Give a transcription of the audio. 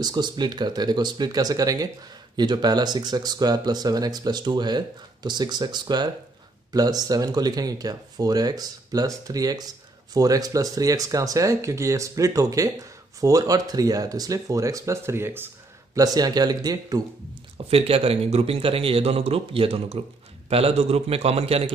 इसको स्प्लिट करते हैं। देखो स्प्लिट कैसे करेंगे, ये जो पहला 6x² plus 7x plus 2 है, तो 6x² plus 7 को लिखेंगे क्या, 4x plus 3x। 4x plus 3x कहाँ से आया, क्योंकि ये स्प्लिट होके 4 और 3 आया, तो इसलिए 4x plus 3x plus यहाँ क्या लिख दिए 2। और फिर क्या करेंगे, ग्रुपिंग करेंगे, ये दोनों ग्रुप, ये दोनों ग्रुप। पहला दो ग्रुप में कॉमन क्या निकलेगा?